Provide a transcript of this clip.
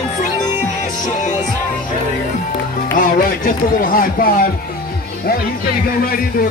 All right, just a little high five. Well, he's going to go right into a